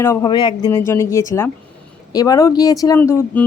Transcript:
অভাবে একদিনের জন্য গিয়েছিলাম। এবারেও গিয়েছিলাম।